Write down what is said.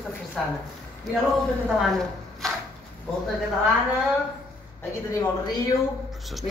Façana. Mira la volta catalana. Volta catalana, aquí tenim el riu.